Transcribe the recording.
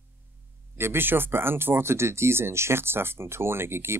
Der Bischof beantwortete diese in scherzhaftem Tone gegebene.